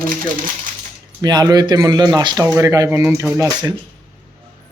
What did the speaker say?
ठेवले. मी आलोय ते म्हणलं नाश्ता वगैरे काय बनवून ठेवला असेल.